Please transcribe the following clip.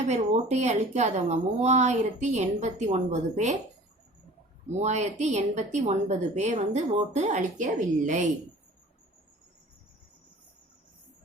பேர் ஓட்டையே அளிக்காதவங்க? 3089 பேர். 3089 பேர் வந்து ஓட்டு அளிக்கவில்லை.